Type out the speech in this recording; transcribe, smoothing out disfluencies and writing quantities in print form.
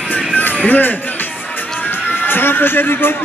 Iwe, sa peteni.